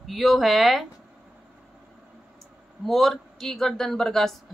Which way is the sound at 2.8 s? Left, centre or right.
Centre.